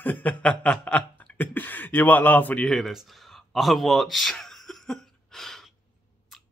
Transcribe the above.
You might laugh when you hear this. I watch.